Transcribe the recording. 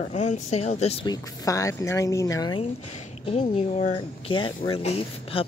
On sale this week, $5.99 in your Get Relief.